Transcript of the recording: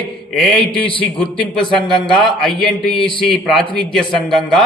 AITC గుర్తింపు సంఘంగా, INTUC ప్రాతినిధ్య సంఘంగా.